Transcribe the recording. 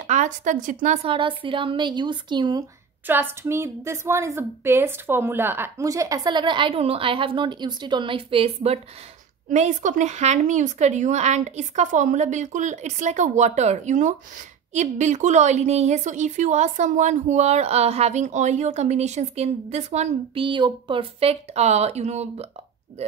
आज तक जितना सारा सीरम मैं यूज़ की हूँ, trust me, this one is the best formula. मुझे ऐसा लग रहा है, I don't know, I have not used it on my face, but मैं इसको अपने हैंड में यूज़ कर रही हूँ एंड इसका फॉर्मूला बिल्कुल it's like a water. ये बिल्कुल ऑयली नहीं है। So if you are someone who are having oily और combination skin, this one be your perfect.